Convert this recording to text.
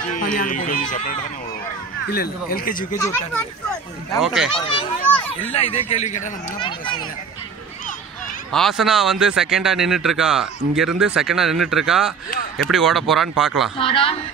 நீ அங்கே போடு. இல்லை இல்லை, எல்கேஜி யூகேஜி ஒரு கேட்டகரி. ஓகே. எல்லாம் இதே கேள்வி கேட்டால் நம்ம என்ன பண்ணுறது சொல்லுங்க. ஆசனா வந்து செகண்டாக நின்றுட்டு இருக்கா. இங்கேருந்து செகண்டாக நின்றுட்டு இருக்கா. எப்படி ஓட போறான்னு பார்க்கலாம்.